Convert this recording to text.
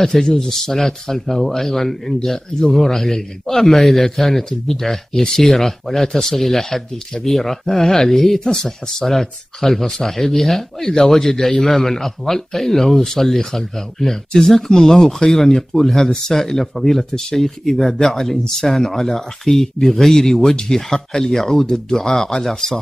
تجوز الصلاة خلفه أيضا عند جمهور أهل العلم. وأما إذا كانت البدعة يسيرة ولا تصل إلى حد الكبيرة فهذه تصح الصلاة خلف صاحبها، وإذا وجد إماما أفضل فإنه يصلي خلفه. نعم. جزاكم الله خيرا. يقول هذا السائل: فضيلة الشيخ، إذا دعا الإنسان على أخيه بغير وجه حق هل يعود الدعاء على صاحبه؟